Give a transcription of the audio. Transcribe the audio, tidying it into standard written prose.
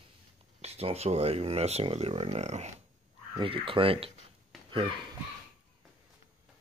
Just don't feel like messing with it right now. There's the crank. Here.